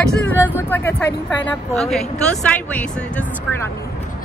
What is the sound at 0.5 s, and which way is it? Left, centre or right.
Speech, centre.